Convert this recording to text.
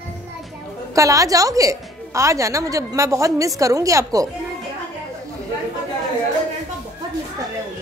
कल आ जाओगे? आ जाना, मुझे, मैं बहुत मिस करूंगी आपको। बहुत मिस कर रहे होंगे।